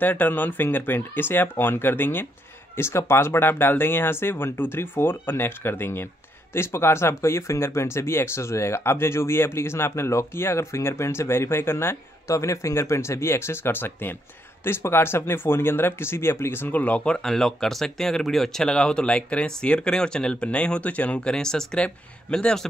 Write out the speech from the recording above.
है turn on fingerprint, इसे आप ऑन कर देंगे। इसका पासवर्ड आप डाल देंगे यहाँ से 1234 और नेक्स्ट कर देंगे। तो इस प्रकार से आपका ये फिंगरप्रिंट से भी एक्सेस हो जाएगा। आपने जो भी एप्लीकेशन आपने लॉक किया, अगर फिंगरप्रिंट से वेरीफाई करना है तो आप इन्हें फिंगरप्रिंट से भी एक्सेस कर सकते हैं। तो इस प्रकार से अपने फ़ोन के अंदर आप किसी भी एप्लीकेशन को लॉक और अनलॉक कर सकते हैं। अगर वीडियो अच्छा लगा हो तो लाइक करें, शेयर करें और चैनल पर नए हो तो चैनल करें सब्सक्राइब। मिलते हैं आपसे।